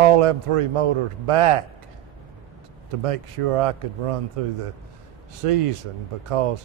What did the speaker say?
All them three motors back to make sure I could run through the season, because